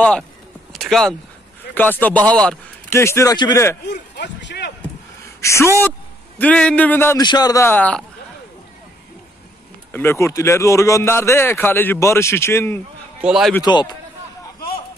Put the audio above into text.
Atakan. Karşısında Baha var. Geçti rakibine. Şut! Direğin dibinden dışarıda. Emre Kurt ileri doğru gönderdi. Kaleci Barış için kolay bir top.